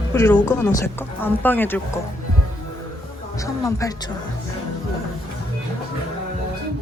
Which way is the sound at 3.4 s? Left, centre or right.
Centre.